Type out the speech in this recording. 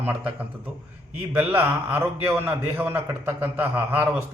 ಮಾಡ್ತಕ್ಕಂಥದ್ದು. ಈ ಬೆಲ್ಲ ಆರೋಗ್ಯವನ್ನು, ದೇಹವನ್ನು ಕಟ್ತಕ್ಕಂಥ ಆಹಾರ ವಸ್ತು.